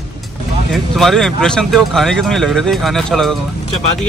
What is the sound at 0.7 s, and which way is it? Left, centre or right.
Speech, centre.